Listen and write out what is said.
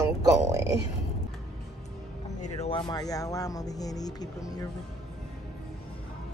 I'm going. I made it to Walmart, y'all. Why I'm over here in these people mirror?